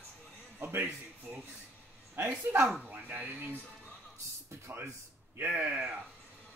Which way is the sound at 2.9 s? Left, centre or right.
Right.